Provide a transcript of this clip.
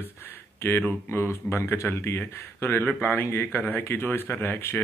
के रूप बनकर चलती है। तो रेलवे प्लानिंग ये कर रहा है कि जो इसका रैक।